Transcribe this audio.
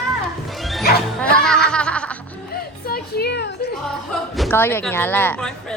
So cute. ก็อย่างเงี้ยแหละ